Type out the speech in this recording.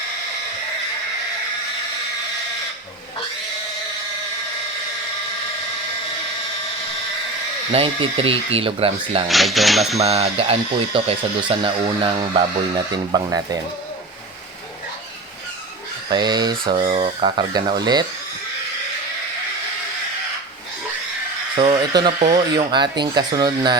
93 kilograms lang. Medyo mas magaan po ito kaysa doon sa naunang baboy na tinimbang natin. Okay, so kakarga na ulit. So ito na po yung ating kasunod na